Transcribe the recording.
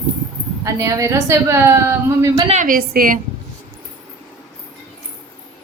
અને હવે રસોઈ મમ્મી બનાવે છે.